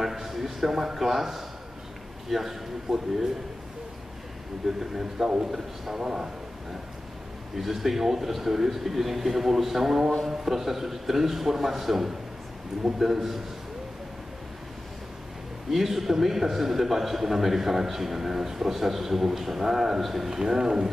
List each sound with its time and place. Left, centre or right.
0.0 s a sound: centre
2.2 s a man's voice: centre
4.6 s a man's voice: centre
6.0 s a man's voice: right
7.5 s a man's voice: centre
15.7 s a man's voice: centre